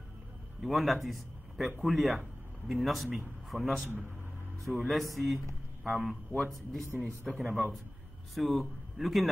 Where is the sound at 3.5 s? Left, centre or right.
Right.